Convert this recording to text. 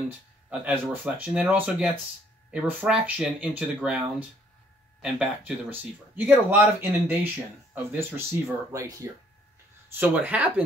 As a reflection. Then it also gets a refraction into the ground and back to the receiver. You get a lot of inundation of this receiver right here. So what happens